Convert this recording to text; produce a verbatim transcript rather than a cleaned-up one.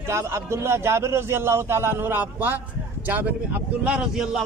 আব্দুল্লাহ জাবের রাদিয়াল্লাহু তাআলা আনহুর আব্বা জাবের আব্দুল্লাহ রাদিয়াল্লাহু।